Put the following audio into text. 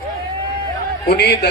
कुणी.